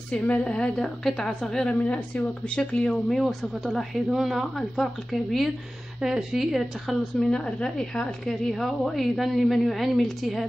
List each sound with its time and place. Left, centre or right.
0.1 s a woman's voice: left
1.8 s a woman's voice: left
3.1 s a woman's voice: centre
5.9 s speech: centre
7.2 s a woman's voice: centre